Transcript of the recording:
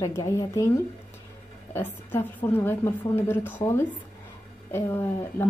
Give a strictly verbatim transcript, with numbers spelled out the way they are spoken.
ترجعيها تاني. سبتها في الفرن لغاية ما الفرن برد خالص. آه لما.